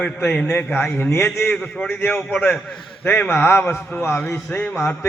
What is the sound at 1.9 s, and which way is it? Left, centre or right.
Speech, left.